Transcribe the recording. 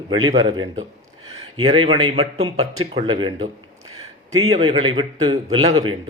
வெளிவர வேண்டும். இறைவனை மட்டும் பற்றி கொள்ள வேண்டும். தீயவைகளை விட்டு விலக வேண்டும்.